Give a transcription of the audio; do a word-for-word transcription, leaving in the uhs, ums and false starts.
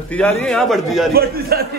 बढ़ती जा रही है, यहाँ बढ़ती जा रही है।